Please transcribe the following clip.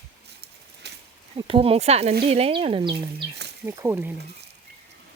ผูกหมองสระนั่นดีแล้วนั่นหมองนั่นนะไม่คูนให้เลย